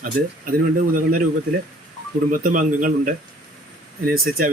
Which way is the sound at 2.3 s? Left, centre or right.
Right.